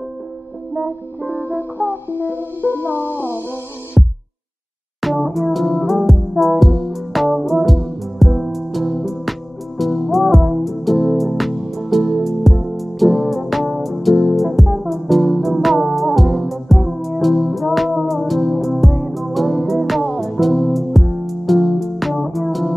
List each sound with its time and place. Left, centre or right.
1.8 s music: right
2.9 s music: left
4.0 s music: centre